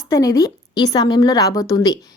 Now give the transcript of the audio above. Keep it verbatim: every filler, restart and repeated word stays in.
అనేది ఈ సమయంలో రాబోతుంది.